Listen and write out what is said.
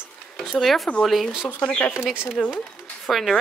Sorry hoor voor Bolly. Soms kan ik er even niks aan doen. Voor in de